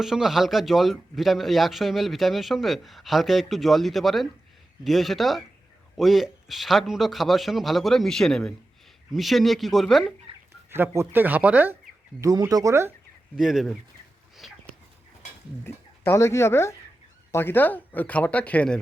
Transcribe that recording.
সঙ্গে হালকা জল, ভিটামিন 100 ml ভিটামিনের সঙ্গে হালকা একটু জল দিতে পারেন। দিয়ে সেটা ওই 60 মুঠো খাবারের সঙ্গে ভালো করে মিশিয়ে নেবেন। মিশিয়ে নিয়ে কী করবেন, সেটা প্রত্যেক হাঁপারে 2 মুঠো করে দিয়ে দেবেন। তাহলে কী হবে, পাখিটা ওই খাবারটা খেয়ে নেবে।